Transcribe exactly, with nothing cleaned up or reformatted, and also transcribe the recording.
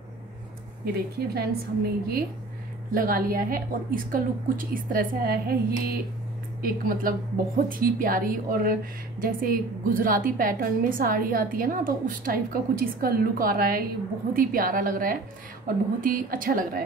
ये देखिए फ्रेंड्स, हमने ये लगा लिया है और इसका लुक कुछ इस तरह से आया है। ये एक मतलब बहुत ही प्यारी और जैसे गुजराती पैटर्न में साड़ी आती है ना, तो उस टाइप का कुछ इसका लुक आ रहा है। ये बहुत ही प्यारा लग रहा है और बहुत ही अच्छा लग रहा है।